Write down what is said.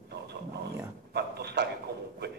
Non lo so, non lo so. Fatto sta che comunque.